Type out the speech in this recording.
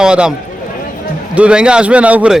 দাম দুই ভেঙ্গে আসবে না উপরে?